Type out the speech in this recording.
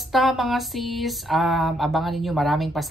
Basta mga sis, abangan ninyo, maraming